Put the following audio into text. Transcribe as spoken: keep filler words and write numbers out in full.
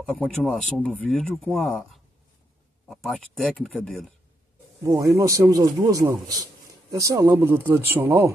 A continuação do vídeo com a, a parte técnica dele. Bom, aí nós temos as duas lâmpadas. Essa é a lâmpada tradicional.